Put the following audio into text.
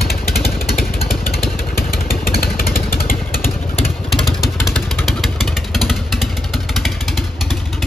(no speech)